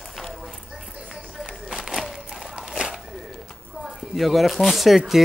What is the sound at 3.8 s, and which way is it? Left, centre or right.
Speech, centre.